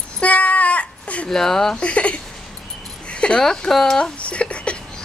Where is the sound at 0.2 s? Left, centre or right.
Left.